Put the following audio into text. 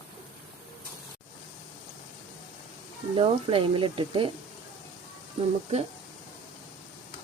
Law ഫ്ലെയിമിലിട്ടിട്ട് നമുക്ക്.